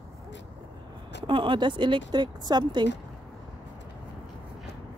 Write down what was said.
Oo, that's electric something.